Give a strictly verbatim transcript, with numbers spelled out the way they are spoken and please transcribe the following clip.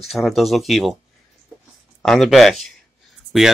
It kind of does look evil. On the back, we have